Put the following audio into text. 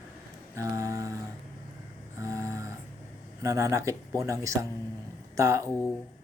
Na nananakit po ng isang tao.